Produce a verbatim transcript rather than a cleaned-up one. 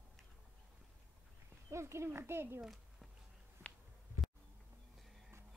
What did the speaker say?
Jaz grem k dediu.